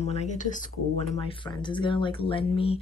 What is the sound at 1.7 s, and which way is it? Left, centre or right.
Speech, centre.